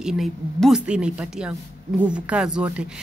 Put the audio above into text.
Inaiboost, inaipatia nguvu kaa zote.